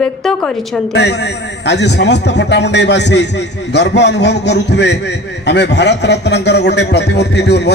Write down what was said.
ବ୍ୟକ୍ତ କରିଛନ୍ତି। ଆଜି ସମସ୍ତ ପଟ୍ଟାମୁଣ୍ଡେଇବାସୀ ଗର୍ବ ଅନୁଭବ କରୁଥିବେ, ଆମେ ଭାରତ ରତ୍ନଙ୍କର ଗୋଟେ ପ୍ରତିମୂର୍ତ୍ତି।